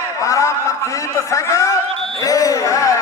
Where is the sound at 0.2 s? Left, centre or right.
Left.